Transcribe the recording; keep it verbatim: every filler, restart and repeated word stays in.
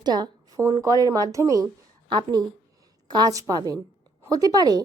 একটা ফোন কলের মাধ্যমেই আপনি কাজ পাবেন। হতে পারে।